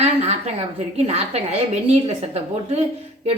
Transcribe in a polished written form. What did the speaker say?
நார்த்தங்காய் பச்சடிக்கு நார்த்தங்காயை வெந்நீரில் சத்தை போட்டு.